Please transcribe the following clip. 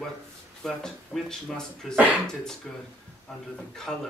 but which must present its good under the color.